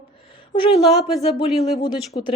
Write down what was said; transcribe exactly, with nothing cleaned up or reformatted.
Вже й лапи заболіли вудочку.